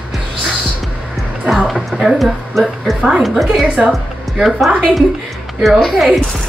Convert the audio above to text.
It's out. There we go. Look, you're fine. Look at yourself. You're fine. You're okay.